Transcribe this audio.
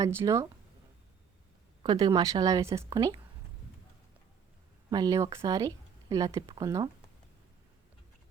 మధ్యలో కొద్దిగా మసాలా వేసేసుకుని మళ్ళీ ఒకసారి ఇలా తిప్పుకుందాం.